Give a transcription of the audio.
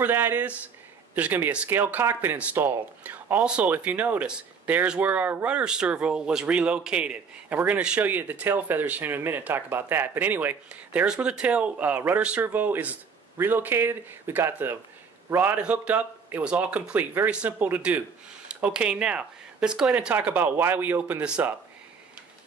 That is, there's going to be a scale cockpit installed. Also, if you notice, there's where our rudder servo was relocated. And we're going to show you the tail feathers here in a minute, talk about that. But anyway, there's where the tail rudder servo is relocated. We got the rod hooked up. It was all complete. Very simple to do. Okay, now, let's go ahead and talk about why we opened this up.